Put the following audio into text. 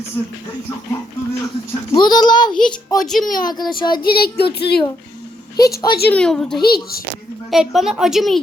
En çok korktuğum yaratık Chucky. Burada lav hiç acımıyor arkadaşlar. Direkt götürüyor. Hiç acımıyor burada hiç. Evet, bana acımayacak.